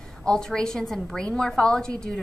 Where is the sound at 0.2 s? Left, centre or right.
Centre.